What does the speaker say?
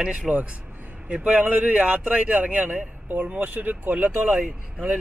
Anish vlogs. ഇപ്പോൾ ഞങ്ങളൊരു യാത്ര ആയിട്ട് ഇറങ്ങിയാണ്. ഓൾമോസ്റ്റ് ഒരു കൊല്ലത്തോളമായി ഞങ്ങൾ.